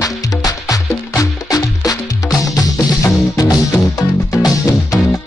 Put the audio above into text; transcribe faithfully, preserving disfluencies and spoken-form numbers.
(no speech)